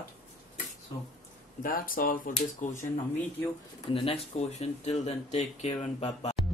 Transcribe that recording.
So that's all for this question. I'll meet you in the next question. Till then, take care and bye bye.